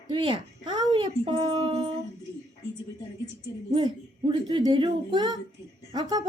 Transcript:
뚜야, 아우 예뻐. 왜? 우리 뚜 내려올 거야? 아까.